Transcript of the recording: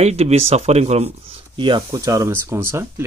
Might be suffering from, ये आपको चारों में से कौन सा।